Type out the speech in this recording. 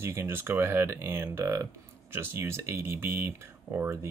You can just go ahead and just use ADB or the